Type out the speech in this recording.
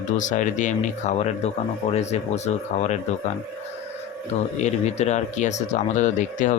দু সাইড দিয়ে এমনি খাবারের দোকানও করেছে, প্রচুর খাবারের দোকান। তো এর ভিতরে আর কি আছে তো আমাদের তো দেখতে হবে।